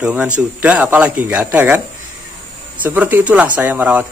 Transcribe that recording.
Dongan sudah, apalagi nggak ada kan? Seperti itulah saya merawat.